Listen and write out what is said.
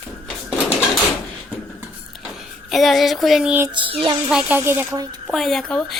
এই দরজাটা খুলে নিয়েছি। আমি ভাইকে আগে দেখাবো, একটু পরে দেখাবো।